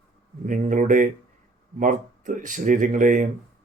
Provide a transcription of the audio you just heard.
നിങ്ങളുടെ മർത്ത് ശരീരങ്ങളെയും.